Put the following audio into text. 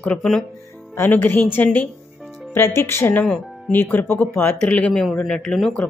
కృపను అనుగ్రహించండి. ప్రతి క్షణము నీ కృపకు పాత్రులుగా మేము ఉండునట్లును కృప.